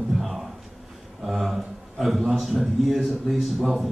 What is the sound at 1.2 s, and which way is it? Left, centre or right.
A man's voice, centre.